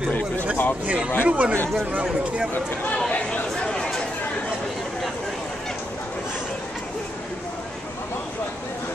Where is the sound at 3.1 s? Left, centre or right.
Left.